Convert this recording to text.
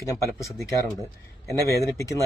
ഞാൻ പലപ്പോഴും ശ്രദ്ധിക്കാറുണ്ട്. എന്നെ വേദനിപ്പിക്കുന്ന.